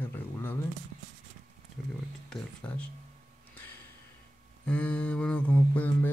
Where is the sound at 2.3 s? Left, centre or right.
Centre.